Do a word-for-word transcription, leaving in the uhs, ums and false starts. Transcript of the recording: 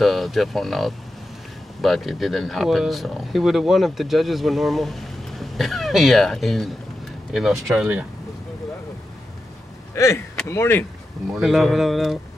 Uh, Jeff Horn out, but it didn't happen. So Well, he would have won if the judges were normal. Yeah, in in Australia. Hey, good morning. Good morning. sir. Hello, hello, hello.